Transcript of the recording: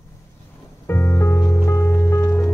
(no speech)